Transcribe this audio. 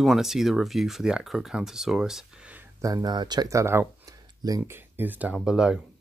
You want to see the review for the Acrocanthosaurus, then check that out. Link is down below.